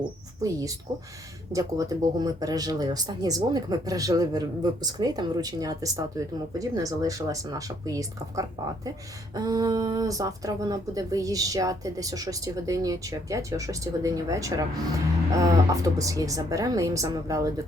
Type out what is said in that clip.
В поїздку. Дякувати Богу, ми пережили останній дзвоник, ми пережили випускний, там вручення атестату і тому подібне. Залишилася наша поїздка в Карпати. Завтра вона буде виїжджати десь о 6 годині чи о 5, о 6 годині вечора. Автобус їх забере. Ми їм замовляли до